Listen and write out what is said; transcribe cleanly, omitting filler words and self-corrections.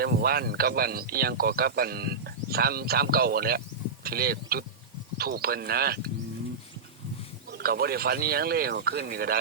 หมู่บ้านกับวันอิหยังก็กับวัน339นั่นแหละที่เลขจุด ธูปเพิ่นนะ ก็บ่ได้ฝันอิหยังเลยเมื่อคืนนี่ก็ได้